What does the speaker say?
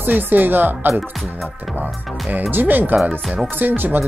水性がある靴になってます。地面からですね、6センチまで。